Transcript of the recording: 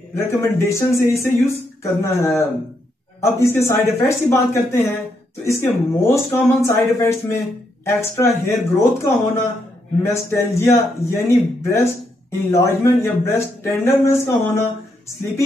Recommendation से इसे use करना है। अब इसके साइड इफेक्ट्स की बात करते हैं तो इसके most common side effects में extra hair growth का होना, मेस्टेल्जिया यानी ब्रेस्ट इनलार्जमेंट या ब्रेस्ट टेंडरनेस का होना, स्लीपिंग।